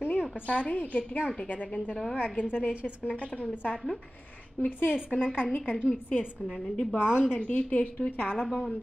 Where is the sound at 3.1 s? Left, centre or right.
Left.